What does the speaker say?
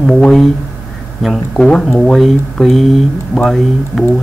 1ខ្ញុំគោះ1 2 3 4។